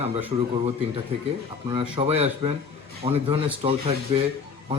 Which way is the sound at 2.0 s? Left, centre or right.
Centre.